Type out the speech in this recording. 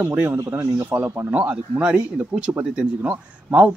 முறையை வந்து பார்த்தீங்கன்னா நீங்கள் ஃபாலோ பண்ணணும். அதுக்கு முன்னாடி இந்த பூச்சி பற்றி தெரிஞ்சுக்கணும். மாவு.